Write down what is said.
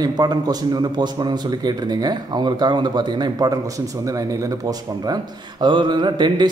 Important question வந்து post பண்ணுங்கன்னு சொல்லி கேட்டிருந்தீங்க. அவங்களுக்காக வந்து பார்த்தீங்கன்னா இம்பார்ட்டன்ட் கொஸ்டின்ஸ் வந்து நான் இன்னையிலேருந்து போஸ்ட் பண்ணுறேன். அதாவது 10 டேஸ்.